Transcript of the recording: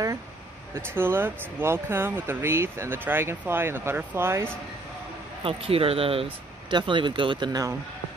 The tulips, welcome with the wreath and the dragonfly and the butterflies. How cute are those? Definitely would go with the gnome.